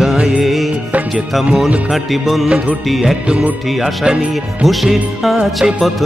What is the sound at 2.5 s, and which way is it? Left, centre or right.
Speech, right.